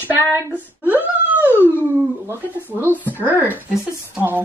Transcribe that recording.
Bags. Ooh, look at this little skirt. This is small.